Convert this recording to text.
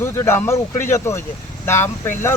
જ ડામર ઉખડી જતો હોય છે. પહેલાં.